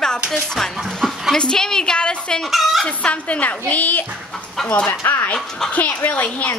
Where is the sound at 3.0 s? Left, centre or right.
Left.